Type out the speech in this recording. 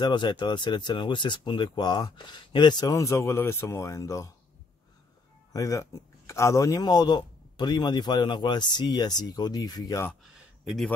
07 vado a selezionare queste spunte qua e adesso non so quello che sto muovendo. Ad ogni modo, prima di fare una qualsiasi codifica e di fare